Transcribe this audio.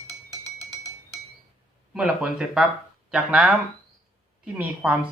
เมื่อเราคนเสร็จปั๊บจากน้ำ ที่มีความ